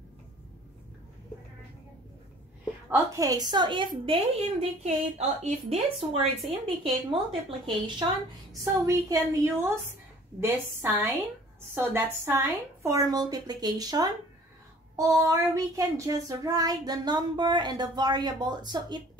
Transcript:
Okay, so if they indicate, or if these words indicate multiplication, so we can use this sign, so that sign for multiplication, or we can just write the number and the variable. So it